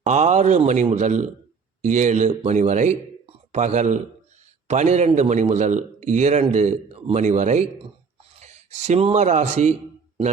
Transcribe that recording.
6 மணி முதல் 7 மணி வரை, பகல் 12 மணி முதல் 2 மணி வரை. சிம்ம ராசி.